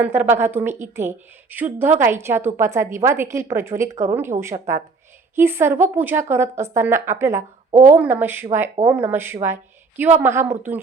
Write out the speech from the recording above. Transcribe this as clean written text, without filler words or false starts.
नंतर बघा, तुम्ही इथे शुद्ध गाईच्या तुपाचा दिवा देखील प्रज्वलित करून घेऊ शकतात. ही सर्व पूजा करत असताना आपल्याला ओम नमः शिवाय, ओम नमः शिवाय किंवा महामृत्युंजय.